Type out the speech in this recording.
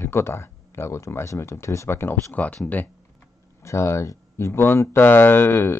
될 거다라고 좀 말씀을 좀 드릴 수밖에 없을 것 같은데, 자, 이번 달